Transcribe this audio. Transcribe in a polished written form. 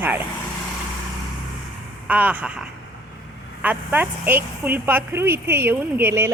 झाड. आ हा हा, आत्ताच एक फुलपाखरू इथे येऊन गेलेलं.